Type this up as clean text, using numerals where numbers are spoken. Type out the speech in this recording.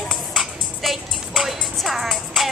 Thank you for your time.